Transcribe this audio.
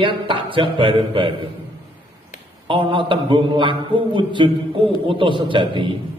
Tak jak bareng-bareng. Ana tembung laku wujudku utuh sejati.